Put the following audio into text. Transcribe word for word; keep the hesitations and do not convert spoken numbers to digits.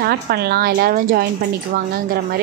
Start பண்ணலாம், எல்லோரும் join பண்ணிக்குவாங்கங்கிற மாதிரி.